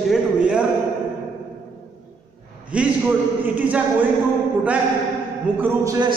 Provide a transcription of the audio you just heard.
State where it is going to protect, मुख्य रूप से।